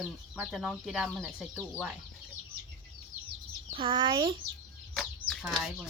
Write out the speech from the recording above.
มาจะน้องจีดำมันแหละใส่ตู้ไว้ ขาย ขายบ่